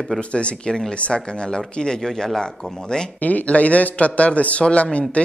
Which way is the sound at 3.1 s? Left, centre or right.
Left.